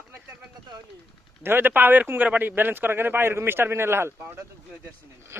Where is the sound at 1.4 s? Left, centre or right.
Right.